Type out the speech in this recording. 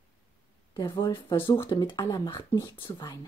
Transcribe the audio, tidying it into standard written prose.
Der Wolf versuchte mit aller Macht nicht zu weinen.